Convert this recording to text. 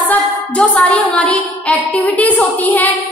साथ जो सारी हमारी एक्टिविटीज होती हैं।